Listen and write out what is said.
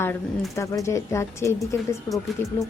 আর তারপরে যে যাচ্ছি, এইদিকের বেশ প্রকৃতিগুলো।